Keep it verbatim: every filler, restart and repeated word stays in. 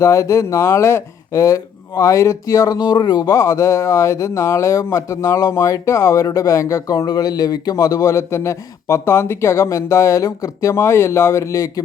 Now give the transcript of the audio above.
അതായത് നാളെ ആയിരത്തി അറുന്നൂറ് രൂപ, അതായത് നാളെയോ മറ്റന്നാളോമായിട്ട് അവരുടെ ബാങ്ക് അക്കൗണ്ടുകളിൽ ലഭിക്കും. അതുപോലെ തന്നെ പത്താം തീയതിക്കകം എന്തായാലും കൃത്യമായി എല്ലാവരിലേക്കും.